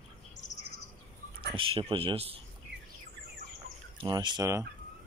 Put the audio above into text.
Aşı yapacağız ağaçlara.